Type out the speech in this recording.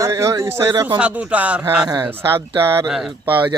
সেই রকম সুস্বাদুটা আর হ্যাঁ, স্বাদটা আর পাওয়া যায়।